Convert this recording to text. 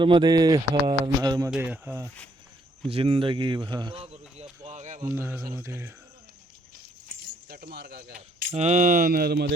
नर्मदे हर, नर्मदे हर, जिंदगी भर नर्मदे। हाँ, नर्मदे।